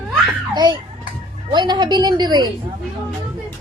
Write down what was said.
Kay way nahabilin dire.